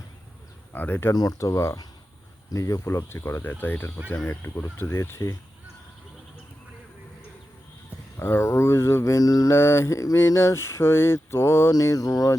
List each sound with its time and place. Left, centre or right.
0.7 s speech: left
1.1 s a sound: left
1.4 s speech: left
8.2 s speech: left
9.5 s speech: left
11.7 s a sound: left